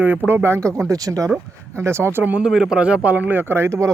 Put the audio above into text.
ఎప్పుడో bank account ఇచ్చింటారు. అంటే సంవత్సరం ముందు మీరు ప్రజాపాలనలో యొక్క రైతు భరోసా.